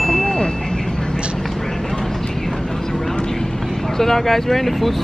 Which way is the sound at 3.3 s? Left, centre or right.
Centre.